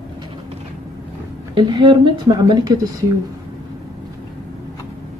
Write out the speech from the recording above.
ال Hermit مع ملكة السيوف.